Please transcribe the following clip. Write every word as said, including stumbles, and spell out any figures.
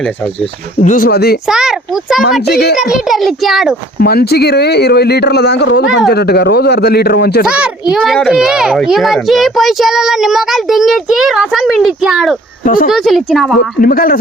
Sir జ్యూస్లు. జ్యూసులు అది. సార్, ఉత్సవం మంచికి- లీటర్ లీటర్లు ఇచ్చాడు. మంచికి ఇరవై ఇరవై లీటర్ల దాకా రోజు పంచేటట్టుగా, రోజు అర్ధ లీటర్ పంచేటట్టు. సార్, ఈ మంచి ఈ మంచి పొయ్యి చేలలో నిమ్మకాయలు దింగించి రసం పిండిచ్చాడు. నువ్వు జ్యూసులు ఇచ్చినావా? నిమ్మకాయల రసం.